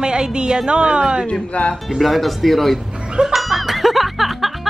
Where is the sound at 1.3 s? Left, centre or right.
Left.